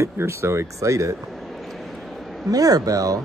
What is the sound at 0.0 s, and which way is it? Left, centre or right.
Speech, right.